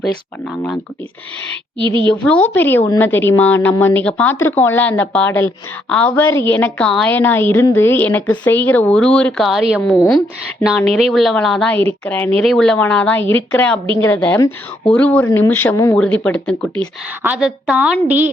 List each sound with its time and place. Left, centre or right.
0.0 s a woman's voice: centre
1.8 s a woman's voice: centre
2.2 s a woman's voice: centre